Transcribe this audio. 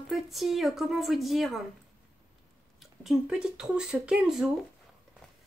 Petit, comment vous dire, d'une petite trousse Kenzo.